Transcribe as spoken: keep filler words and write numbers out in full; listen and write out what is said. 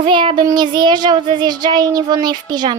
Mówię, abym nie zjeżdżał ze zjeżdżalni wodnej w piżamie.